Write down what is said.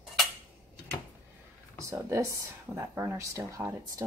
So this, well, that burner's still hot, it's still